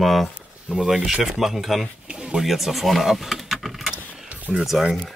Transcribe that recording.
Mal nochmal sein Geschäft machen kann. Hol die jetzt da vorne ab. Und ich würde sagen,